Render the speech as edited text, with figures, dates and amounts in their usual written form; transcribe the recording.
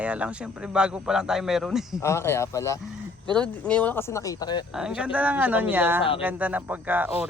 Kaya lang, syempre, bago pa lang tayo meron eh. Ah, kaya pala. Pero ngayon lang kasi nakita kaya. Ang ganda ng ano niya, ang ganda ng pagka.